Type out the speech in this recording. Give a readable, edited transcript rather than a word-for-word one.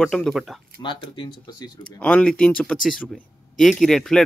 Bottom दुपट्टा मात्र 325 रुपये। Only 325 रुपये, एक ही रेट फ्लैट।